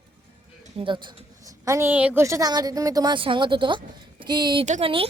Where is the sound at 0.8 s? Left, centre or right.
Right.